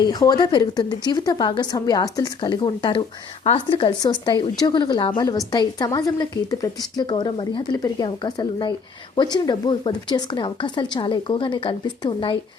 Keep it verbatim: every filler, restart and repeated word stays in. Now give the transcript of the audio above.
హోదా పెరుగుతుంది. జీవిత భాగస్వామి ఆస్తులు కలిగి ఉంటారు. ఆస్తులు కలిసి వస్తాయి. ఉద్యోగులకు లాభాలు వస్తాయి. సమాజంలో కీర్తి ప్రతిష్టలు, గౌరవ మర్యాదలు పెరిగే అవకాశాలు ఉన్నాయి. వచ్చిన డబ్బు పొదుపు చేసుకునే అవకాశాలు చాలా ఎక్కువగానే కనిపిస్తూ ఉన్నాయి.